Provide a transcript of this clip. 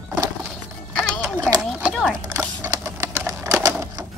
I am drawing a door.